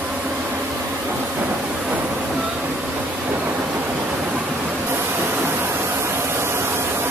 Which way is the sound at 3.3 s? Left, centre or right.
Right.